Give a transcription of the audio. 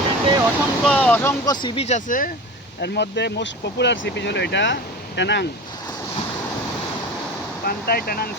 অসংখ্য অসংখ্য sea beach আছে, এর মধ্যে most popular sea beach হলো এটা টেনাং, পান্তাই টেনাং।